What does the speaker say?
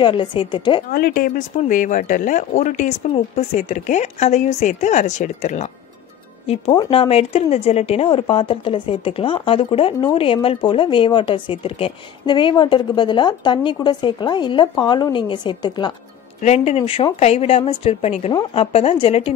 ஜாரில் சேர்த்துட்டு 4 table spoon வே வாட்டரில் 1 டீஸ்பூன் உப்பு சேர்த்துருக்கேன். அதையும் சேர்த்து அரைச்சி எடுத்துடலாம். இப்போது நாம் எடுத்திருந்த ஜெலட்டினை ஒரு பாத்திரத்தில் சேர்த்துக்கலாம். அது கூட 100 ml போல் வே வாட்டர் சேர்த்துருக்கேன். இந்த வே வாட்டருக்கு பதிலாக தண்ணி கூட சேர்க்கலாம், இல்லை பாலும் நீங்கள் சேர்த்துக்கலாம். 2 நிமிஷம் கைவிடாமல் ஸ்டிர் பண்ணிக்கணும். அப்போ தான் ஜெலட்டின்